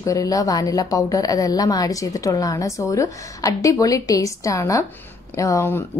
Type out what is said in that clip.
ഷുഗറിൽ vanilla powder അതെല്ലാം add ചെയ്തിട്ടുള്ളതാണ്. So ഒരു അടിപൊളി ടേസ്റ്റാണ്.